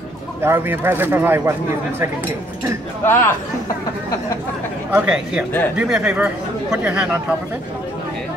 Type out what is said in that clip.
That would be impressive if I wasn't using the second key. Ah! Okay, here. There. Do me a favor. Put your hand on top of it. Okay.